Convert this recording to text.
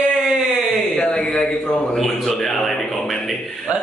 Ya, lagi-lagi promo. Muncul deh alay di komen nih.